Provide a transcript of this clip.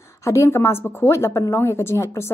Hadien ka Mass Bakhuid la pynlong ïa ka jingïaid procession.